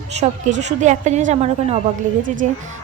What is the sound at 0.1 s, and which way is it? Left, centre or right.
Speech, right.